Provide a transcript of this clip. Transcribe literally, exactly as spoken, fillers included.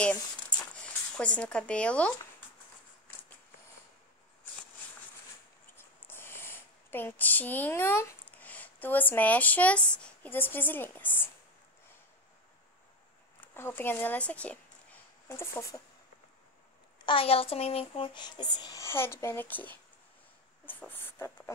Coisas no cabelo. Pentinho, duas mechas e duas presilhinhas. A roupinha dela é essa aqui. Muito fofa. Ah, e ela também vem com esse headband aqui. Muito fofo.